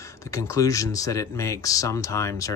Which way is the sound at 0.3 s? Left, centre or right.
Centre.